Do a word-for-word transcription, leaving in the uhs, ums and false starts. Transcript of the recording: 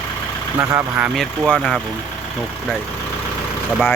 นะครับหาเมตรกว่านะครับผมยกได้ สบาย